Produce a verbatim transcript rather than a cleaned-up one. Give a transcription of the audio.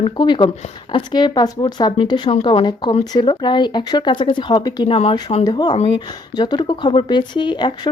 খুবই কম। আজকে পাসপোর্ট সাবমিটের সংখ্যা অনেক কম ছিল, প্রায় একশোর কাছাকাছি হবে কিনা আমার সন্দেহ। আমি যতটুকু খবর পেয়েছি একশো।